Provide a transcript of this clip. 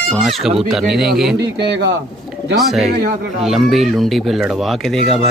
5 कबूतर नहीं देंगे। लंबी कहेगा, सही, लंबी लुंडी पे लड़वा के देगा भाई।